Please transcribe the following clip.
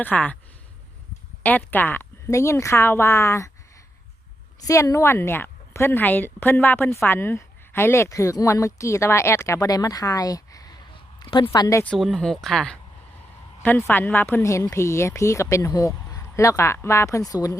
ค่ะ แอดกะได้ยินข่าวว่า เซียนนวลเนี่ย เพิ่นว่าเพิ่นฝันให้เลขถือกงวดเมื่อกี้แต่ว่าแอดกะบ่ได้มาทาย เพิ่นฝันได้06ค่ะ เพิ่นฝันว่าเพิ่นเห็นผีผีก็เป็น6แล้วก็ว่าเพิ่นศูนย์